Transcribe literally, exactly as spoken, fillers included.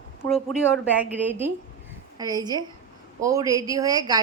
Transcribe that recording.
পুরোপুরি ওর bag ready. আর এই যে ও রেডি হয়ে গাড়ি।